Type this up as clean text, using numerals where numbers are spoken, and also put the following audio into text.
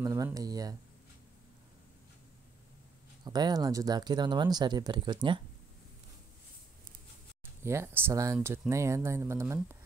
Teman-teman. Iya. Oke, lanjut lagi teman-teman seri berikutnya. Ya, selanjutnya ya teman-teman.